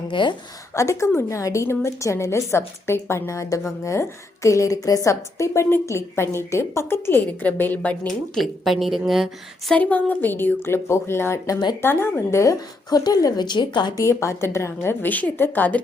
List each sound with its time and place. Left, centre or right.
0.1 s a woman's voice: left
0.7 s a woman's voice: left; by 7.9 s centre
8.0 s a woman's voice: centre
9.7 s a woman's voice: centre; by 12.5 s left
12.5 s a woman's voice: left
13.9 s a woman's voice: left